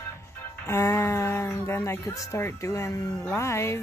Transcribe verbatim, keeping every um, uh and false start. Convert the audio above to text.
And then I could start doing live.